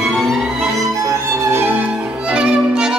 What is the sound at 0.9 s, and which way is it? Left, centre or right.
Music, right.